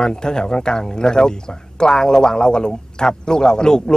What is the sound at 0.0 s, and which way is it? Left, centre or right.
Speech, left.